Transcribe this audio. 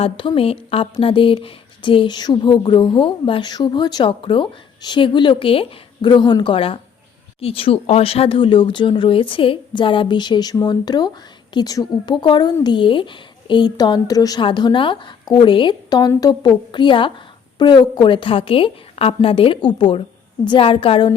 মাধ্যমে আপনাদের যে শুভ গ্রহ বা শুভ চক্র সেগুলোকে গ্রহণ করা। কিছু অসাধু লোকজন রয়েছে যারা বিশেষ মন্ত্র, কিছু উপকরণ দিয়ে এই তন্ত্র সাধনা করে তন্ত্র প্রক্রিয়া প্রয়োগ করে থাকে আপনাদের উপর, যার কারণে।